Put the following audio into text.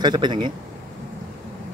ก็จะเป็นอย่างนี้